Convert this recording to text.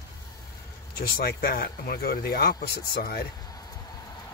Just like that. I'm going to go to the opposite side.